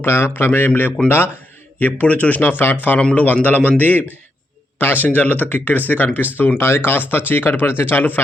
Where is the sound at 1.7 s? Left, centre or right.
Left.